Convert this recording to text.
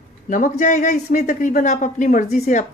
नमक जाएगा इसमें तकरीबन आप अपनी मर्जी से।